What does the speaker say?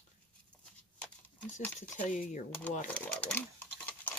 This is to tell you your water level.